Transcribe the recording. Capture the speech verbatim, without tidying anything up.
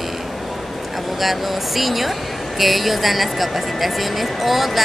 Abogado senior, que ellos dan las capacitaciones o dan.